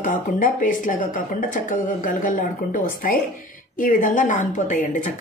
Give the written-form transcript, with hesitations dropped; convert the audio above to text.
కాకుండా పేస్ట్ లాగా కాకుండా చక్కగా గలగలలాడుకుంటూ వస్తాయి. ఈ విధంగా నానిపోతాయండి చక్కగా.